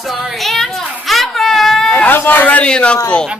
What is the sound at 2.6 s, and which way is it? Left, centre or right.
Speech, left.